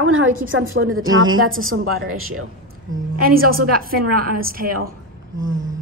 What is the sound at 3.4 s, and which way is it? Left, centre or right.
A woman's voice, right.